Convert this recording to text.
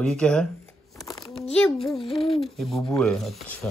ये क्या है? ये बुबू। ये बुबू है, अच्छा।